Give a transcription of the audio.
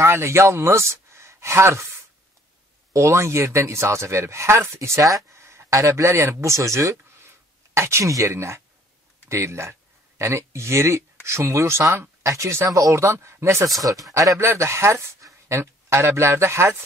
Teala yalnız hərf olan yerdən icazə verib. Hərf isə ərəblər yəni bu sözü əkin yerinə deyirlər. Yəni yeri şumluyursan, əkirsən və oradan nəsə çıxır. Ərəblər də hərf, yəni ərəblərdə hərf.